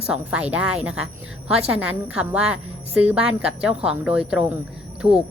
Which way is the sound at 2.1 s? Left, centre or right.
Centre.